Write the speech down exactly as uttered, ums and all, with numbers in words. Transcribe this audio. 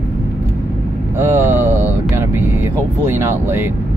Uh, gonna be hopefully not late.